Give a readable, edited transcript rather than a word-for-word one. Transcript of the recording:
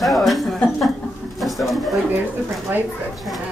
Esteban. Like there's different lights that turn on.